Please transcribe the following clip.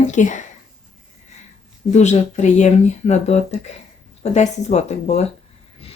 Дуже приємні на дотик. По 10 злотих були.